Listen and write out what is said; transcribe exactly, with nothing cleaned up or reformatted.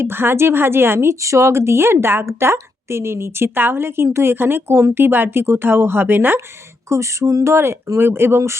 ভাঁজে ভাঁজে আমি চক দিয়ে দাগটা টেনে নিচ্ছি, তাহলে কিন্তু এখানে কমতি বাড়তি কোথাও হবে না। খুব সুন্দর এবং।